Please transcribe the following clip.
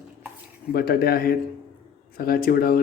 बटाटे आहेत, सगळा चिवडा वगैरे.